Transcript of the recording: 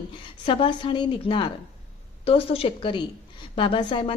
सभास्थानी निघणार. तोच तो शेतकरी. बाबासाहेबांना.